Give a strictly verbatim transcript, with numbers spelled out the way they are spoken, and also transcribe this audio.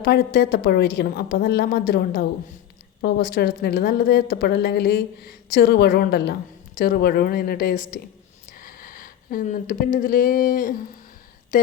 പഴുത്ത ഏത്തപ്പഴമായിരിക്കണം, അപ്പോൾ നല്ല മധുരം ഉണ്ടാവും. റോബസ്റ്റ് പഴത്തിനേക്കാളും നല്ലത് ഏത്തപ്പഴം അല്ലെങ്കിൽ ചെറുപഴം ഉണ്ടല്ലോ, ചെറുപഴമാണ് ഇതിന് ടേസ്റ്റ്. എന്നിട്ട് പിന്നെ ഇതിൽ.